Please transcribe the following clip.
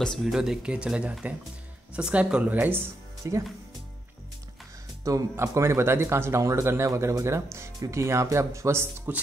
बस वीडियो देख के चले जाते हैं। सब्सक्राइब कर लो गाइस, ठीक है। तो आपको मैंने बता दिया कहाँ से डाउनलोड करना है वगैरह वगैरह, क्योंकि यहाँ पे आप बस कुछ।